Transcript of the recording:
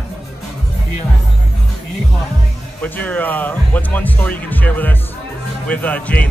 Yeah, Uniqlo. What's one story you can share with us with Jane?